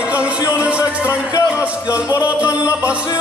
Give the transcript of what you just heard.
Canciones extranjeras que alborotan la pasión.